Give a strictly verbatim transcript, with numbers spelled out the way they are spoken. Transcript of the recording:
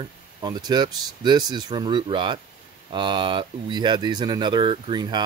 On the tips, this is from root rot. Uh, we had these in another greenhouse.